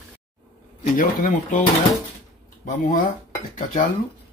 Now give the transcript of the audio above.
Y ya lo tenemos todo ya. Vamos a escacharlo.